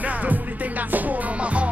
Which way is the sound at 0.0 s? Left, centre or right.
Right.